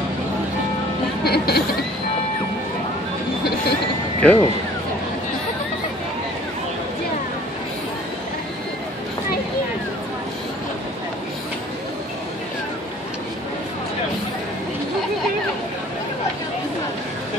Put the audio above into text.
Go.